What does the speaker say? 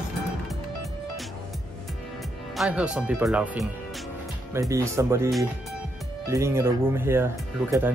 I heard some people laughing. Maybe somebody living in a room here, look at